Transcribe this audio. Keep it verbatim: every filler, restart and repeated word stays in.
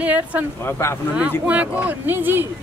हेर्छन्, उहाँको निजी।